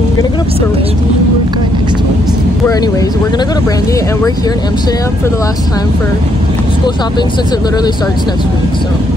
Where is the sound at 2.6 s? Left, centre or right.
Centre.